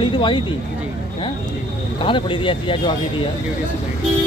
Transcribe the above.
तो आई थी जी। हैं? कहाँ से पड़ी थी ऐसी जो आ गई थी यार? सोसाइटी।